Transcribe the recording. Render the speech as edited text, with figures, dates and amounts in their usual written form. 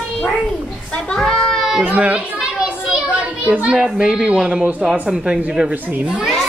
Bye-bye. Isn't that maybe one of the most awesome things you've ever seen?